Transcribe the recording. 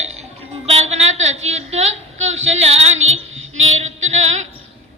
बालपणातच युद्ध कौशल्य आणि नेतृत्व.